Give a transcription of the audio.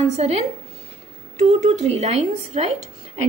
Answer in 2 to 3 lines, right? And